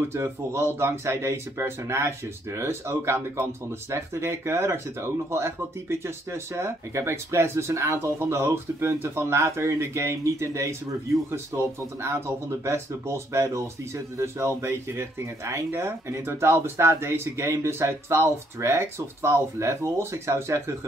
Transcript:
Vooral dankzij deze personages dus. Ook aan de kant van de slechterikken. Daar zitten ook nog wel echt wat typetjes tussen. Ik heb expres dus een aantal van de hoogtepunten van later in de game niet in deze review gestopt. Want een aantal van de beste boss battles, die zitten dus wel een beetje richting het einde. En in totaal bestaat deze game dus uit 12 tracks of 12 levels. Ik zou zeggen,